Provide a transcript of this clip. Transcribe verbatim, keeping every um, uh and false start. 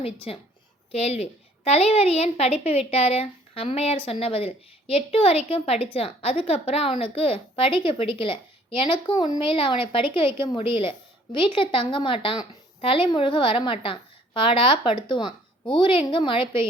மிச்சம். கேள்வி: தலைவர் ஏன் படிப்பை விட்டார்? அம்மையார் சொன்ன பதில்: எட்டு வரைக்கும் படித்தான். அதுக்கப்புறம் அவனுக்கு படிக்க பிடிக்கல. எனக்கும் உண்மையில் அவனை படிக்க வைக்க முடியல. வீட்டில் தங்க மாட்டான், தலை முழுக வரமாட்டான், பாடா படுத்துவான். ஊரெங்கும் மழை பெய்யும்.